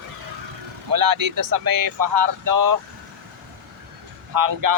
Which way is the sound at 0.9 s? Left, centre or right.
Right.